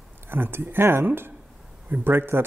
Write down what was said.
And at the end, we break that